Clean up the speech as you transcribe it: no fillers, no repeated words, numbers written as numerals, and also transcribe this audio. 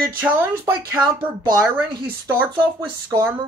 You're challenged by Camper Byron. He starts off with Skarmory.